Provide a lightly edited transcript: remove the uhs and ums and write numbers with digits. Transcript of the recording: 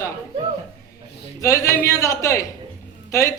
जय जय मिया जातोय थंय.